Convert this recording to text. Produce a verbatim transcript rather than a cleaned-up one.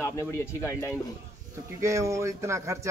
आपने बड़ी अच्छी गाइडलाइन दी। तो क्योंकि वो इतना खर्चा।